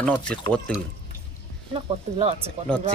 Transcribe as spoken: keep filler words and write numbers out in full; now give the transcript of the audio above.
Nó chỉ có từ nó có từ lọ chỉ có từ.